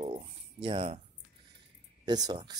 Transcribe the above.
Yeah, it sucks.